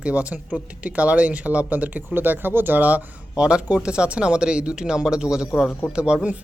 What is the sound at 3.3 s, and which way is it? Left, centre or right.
Speech, centre.